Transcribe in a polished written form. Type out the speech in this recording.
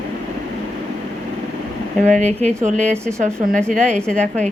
এবার রেখে চলে এসেছে সব সন্ন্যাসীরা। এসে দেখো।